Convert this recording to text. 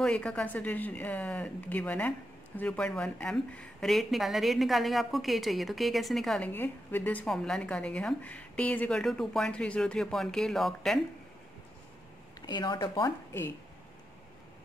ए का concentration given है 0.1 m। Rate निकालना, रेट निकालेंगे आपको के चाहिए, तो के कैसे निकालेंगे, with this formula निकालेंगे हम। T is equal to 2.303 upon K log 10 A naught upon A।